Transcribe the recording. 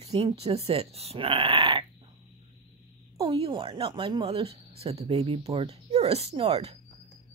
Thing just said, "Snort." "Oh, you are not my mother," said the baby bird. "You're a snort."